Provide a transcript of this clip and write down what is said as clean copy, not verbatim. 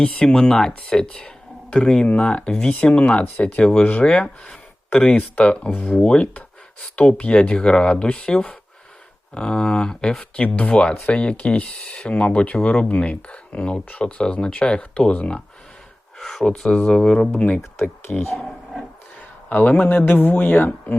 18, 3 на 18 ВЖ, 300 вольт, 105 градусів. FT2, це якийсь, мабуть, виробник. Ну, що це означає, хто зна. Що це за виробник такий? Але мене дивує.